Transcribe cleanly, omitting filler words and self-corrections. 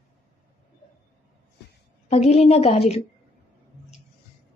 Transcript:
పగిలిన గాజులు.